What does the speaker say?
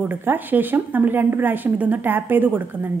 കൊടുക്കുക. ശേഷം നമ്മൾ രണ്ട് പ്രാവശ്യം ഇതൊന്ന് ടാപ്പ് ചെയ്ത് കൊടുക്കുന്നുണ്ട്.